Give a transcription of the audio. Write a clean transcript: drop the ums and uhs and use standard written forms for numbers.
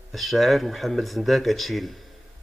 الشاعر محمد زنداك أتشيري.